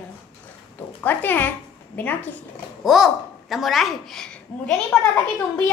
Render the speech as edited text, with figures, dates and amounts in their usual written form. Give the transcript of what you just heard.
तो करते हैं बिना किसी। ओ समुराई, मुझे नहीं पता था कि तुम भी।